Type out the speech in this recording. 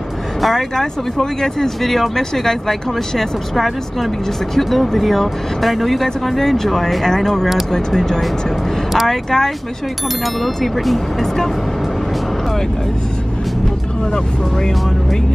Alright guys, so before we get to this video, make sure you guys like, comment, share, and subscribe. This is going to be just a cute little video that I know you guys are going to enjoy, and I know Rayon is going to enjoy it too. Alright guys, make sure you comment down below, Team Brittany. Let's go. Alright guys, I'm pulling up for Rayon right